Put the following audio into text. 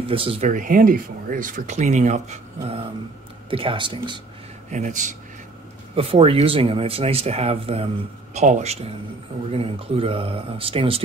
This is very handy for is for cleaning up the castings. And it's before using them, it's nice to have them polished, and we're going to include a stainless steel.